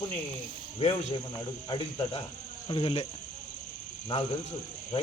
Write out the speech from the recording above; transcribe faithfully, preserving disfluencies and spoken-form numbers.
Wave చేయమని అడుగు అడుగుతాడా? అడగలే. నాకు తెలుసు.